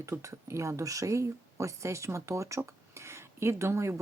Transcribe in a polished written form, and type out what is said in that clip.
Тут я дошию ось цей шматочок і думаю,